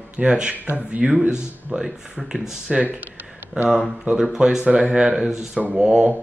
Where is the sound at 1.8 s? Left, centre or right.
Centre.